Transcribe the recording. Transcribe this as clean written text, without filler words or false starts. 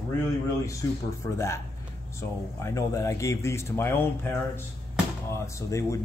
Really, really super for that. So I know that I gave these to my own parents so they wouldn't.